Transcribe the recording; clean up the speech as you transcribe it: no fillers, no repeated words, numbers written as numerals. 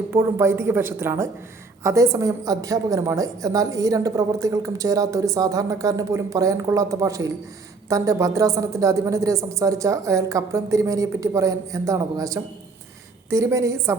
ഇപ്പോഴും വൈദിക വേഷത്തിലാണ്. അതേസമയം അധ്യാപകനുമാണ്. എന്നാൽ ഈ രണ്ട് പ്രവൃത്തികൾക്കും ചേരാത്ത ഒരു സാധാരണക്കാരന് പോലും പറയാൻ കൊള്ളാത്ത ഭാഷയിൽ തന്റെ ഭദ്രാസനത്തിന്റെ അധിപനെതിരെ സംസാരിച്ച അയാൾക്ക് അപ്രേം തിരുമേനിയെപ്പറ്റി പറയാൻ എന്താണ് അവകാശം? തിരുമേനി.